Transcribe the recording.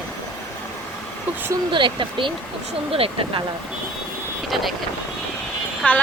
খুব সুন্দর একটা প্রিন্ট, খুব সুন্দর একটা কালার। এটা দেখেন। কালার।